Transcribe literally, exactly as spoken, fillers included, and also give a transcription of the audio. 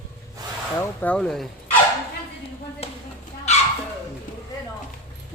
แป๊วแป๊วเลย